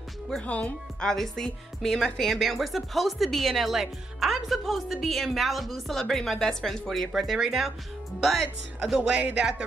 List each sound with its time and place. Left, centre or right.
0.4 s speech: centre
1.1 s speech: centre
7.1 s speech: centre
9.1 s speech: centre